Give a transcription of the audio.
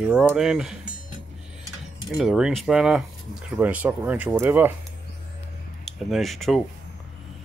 The right end into the ring spanner, could have been a socket wrench or whatever, and there's your tool.